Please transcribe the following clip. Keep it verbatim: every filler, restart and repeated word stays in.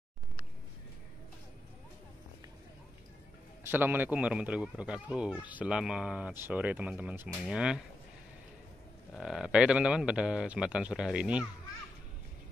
Assalamualaikum warahmatullahi wabarakatuh. Selamat sore teman-teman semuanya. Uh, baik teman-teman, pada kesempatan sore hari ini